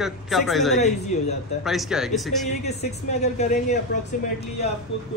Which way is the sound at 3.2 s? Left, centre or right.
Left.